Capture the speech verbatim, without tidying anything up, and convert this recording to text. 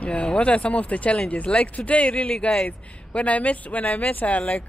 Yeah, what are some of the challenges? Like today, really, guys, when I met when I met her, like.